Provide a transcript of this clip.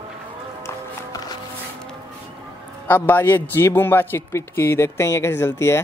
अब बारी है जी बूम्बा चिटपिट की, देखते हैं ये कैसे जलती है।